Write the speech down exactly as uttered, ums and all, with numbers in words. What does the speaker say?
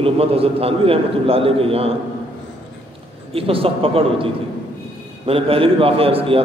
उम्मत हज़रत थानवी रहमतुल्लाह अलैह के यहाँ इस पर सख्त पकड़ होती थी। मैंने पहले भी वाक़या अर्ज़ किया।